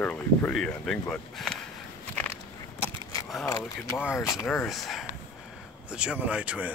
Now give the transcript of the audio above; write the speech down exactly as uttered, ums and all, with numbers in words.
Fairly pretty ending, but wow, look at Mars and Earth, the Gemini twins.